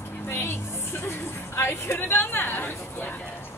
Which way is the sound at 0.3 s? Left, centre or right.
Left.